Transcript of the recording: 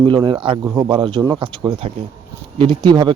মিলনের আগ্রহ বাড়ার জন্য কাজ করে থাকে। এটি কীভাবে?